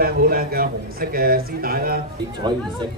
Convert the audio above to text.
好靚嘅紅色嘅絲帶啦，點彩儀式。